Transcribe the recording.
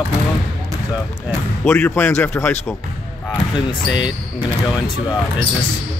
Couple of them. So, yeah. What are your plans after high school? Cleveland State. I'm going to go into business.